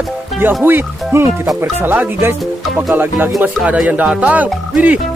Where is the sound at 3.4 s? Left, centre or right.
Centre.